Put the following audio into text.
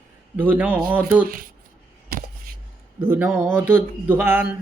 ധുനോതു.